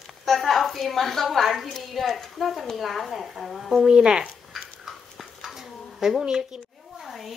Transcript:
แต่ถ้าเอาฟิล์มมาต้องล้างที่นี่ด้วย น่าจะมีร้านแหละแต่ว่า คงมีแหละ ไปพรุ่งนี้กิน ไม่ไหว